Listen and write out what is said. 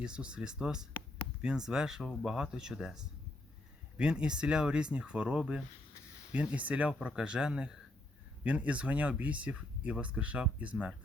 Ісус Христос, Він звершував багато чудес. Він ісціляв різні хвороби, Він ісціляв прокажених, Він ізгоняв бісів і воскрешав із мертвих.